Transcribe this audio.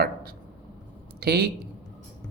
Take.